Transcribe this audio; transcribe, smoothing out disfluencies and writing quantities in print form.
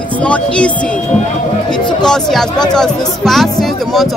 It's not easy. He took us, he has brought us this far since the month.